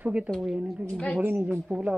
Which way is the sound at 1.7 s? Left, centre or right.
Centre.